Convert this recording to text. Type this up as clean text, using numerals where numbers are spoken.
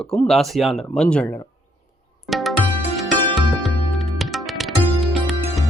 ராசியா நிறம் மஞ்சள் நிறம்.